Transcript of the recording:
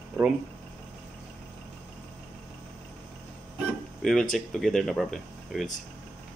Room. We will check together, no problem. We will see.